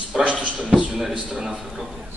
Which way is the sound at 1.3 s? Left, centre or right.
Centre.